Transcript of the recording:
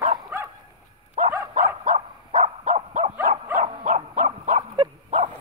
(no speech)